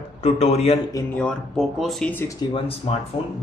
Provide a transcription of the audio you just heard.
Tutorial in your Poco C61 smartphone.